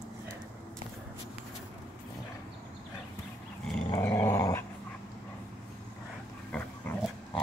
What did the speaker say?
(no speech)